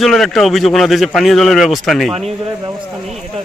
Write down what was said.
জলের একটা অভিযোগ ওনাদের যে পানীয় জলের ব্যবস্থা নেই। পানীয় জলের ব্যবস্থা নেই, এটা।